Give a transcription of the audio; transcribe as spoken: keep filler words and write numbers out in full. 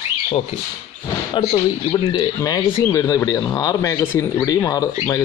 Okay, അടുത്തത് ഇവിടെ magazine വരുന്നത് ഇവിടെയാണ്. ആറ് മാഗസീൻ ഇവിടെയും ആറ് മാഗസീൻ.